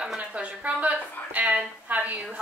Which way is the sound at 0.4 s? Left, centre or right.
Centre.